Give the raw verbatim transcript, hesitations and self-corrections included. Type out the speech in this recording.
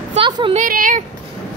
Fall from midair.